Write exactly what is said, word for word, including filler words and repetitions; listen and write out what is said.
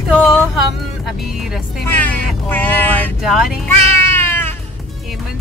तो हम अभी रास्ते में हैं और जा रहे हैं। एमन।